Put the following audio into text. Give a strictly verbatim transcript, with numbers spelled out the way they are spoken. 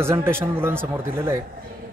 Presentation मुलांसमोर दिलेलं आहे.